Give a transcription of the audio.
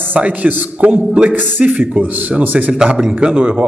Sites complexíficos. Eu não sei se ele estava brincando ou errou a